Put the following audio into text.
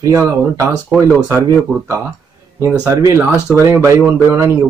ஃப்ரீயாக தான் வரும். டாஸ்க்கோ இல்லை ஒரு சர்வே கொடுத்தா நீங்கள் இந்த சர்வே லாஸ்ட் வரையும் by one by ஒன்னாக நீங்கள்.